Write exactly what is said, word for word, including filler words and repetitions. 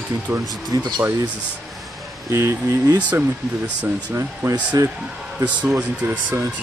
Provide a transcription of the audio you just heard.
Em torno de trinta países. E, e isso é muito interessante, né? Conhecer pessoas interessantes.